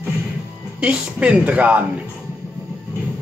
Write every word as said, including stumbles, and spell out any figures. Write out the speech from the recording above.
Ich bin dran.